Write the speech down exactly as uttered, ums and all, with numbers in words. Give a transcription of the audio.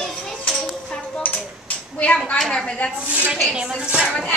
Is this really purple? We haven't gotten there, but that's C case. So start with.